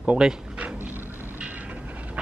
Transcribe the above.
Cột đi.